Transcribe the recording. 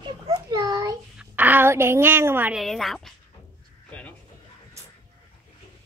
Rồi. Ờ, để ngang mà để dọc. Kệ nó.